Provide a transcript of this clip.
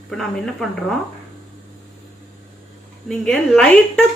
இப்போ நாம் என்ன பண்ணுறோம், நீங்கள் லைட்டாக